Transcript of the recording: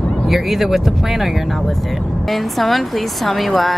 You're either with the plan or you're not with it. Can someone please tell me why?